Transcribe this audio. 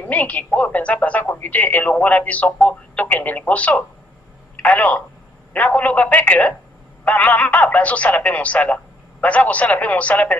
Mingi oyo mpenza baza kolutter elongo na biso mpo tokende liboso. Alors nakoloba mpe ke bamama bazosala mpe mosala, baza kosala mpe mosala.